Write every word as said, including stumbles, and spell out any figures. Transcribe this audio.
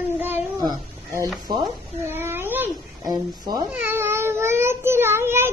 Kangaroo. L for Lion. M for.